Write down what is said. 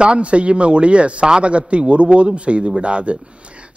தான் செய்யுமே ஒழிய சாதகத்தை ஒருபோதும் செய்து விடாது.